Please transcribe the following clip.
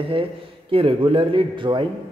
है कि regularly drawing.